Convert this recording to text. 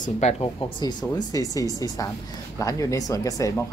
0866404443 ร้านอยู่ในสวนเกษตรม.